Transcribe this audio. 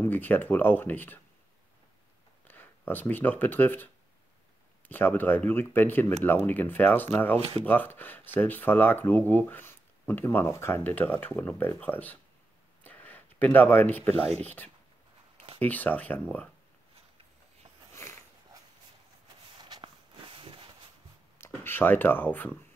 Umgekehrt wohl auch nicht. Was mich noch betrifft, ich habe 3 Lyrikbändchen mit launigen Versen herausgebracht, Selbstverlag, Logo und immer noch keinen Literaturnobelpreis. Ich bin dabei nicht beleidigt. Ich sag ja nur. Scheiterhaufen.